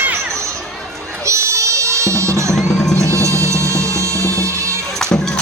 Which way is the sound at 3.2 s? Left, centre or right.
Right.